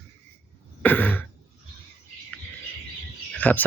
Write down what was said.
ครับ